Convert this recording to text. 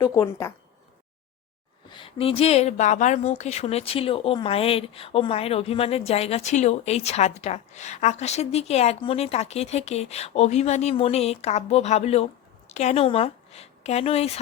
কোণটা। নিজের বাবার মুখে শুনেছিল ও মায়ের অভিমানের জায়গা ছিল এই ছাদটা। আকাশের দিকে এক মনে তাকিয়ে থেকে অভিমানী মনে কাব্য ভাবল, কেন মা, কেন এই?